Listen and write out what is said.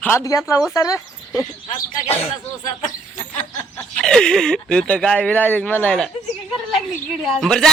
हात घेतला उसा ना. हात का घेतलास ऊसात? तू तर काय विरायलीस म्हणायला. तुझी काय करायला लागली किडी आज? बरं जा.